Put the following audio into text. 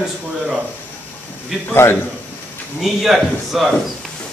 Міської ради. Відповідно, ніяких зараз.